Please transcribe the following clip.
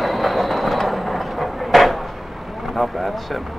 Not bad sim.